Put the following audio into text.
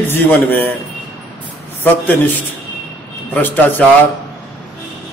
जीवन में सत्यनिष्ठ, भ्रष्टाचार।